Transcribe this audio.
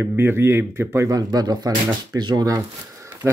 Mi riempie, poi vado a fare la spesona.